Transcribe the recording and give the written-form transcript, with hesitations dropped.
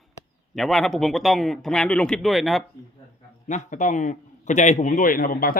อย่าว่าครับผมก็ต้องทำงานด้วยลงคลิปด้วยนะครับ นะก็ต้องเข้าใจผมด้วยนะครับผมบางท่าน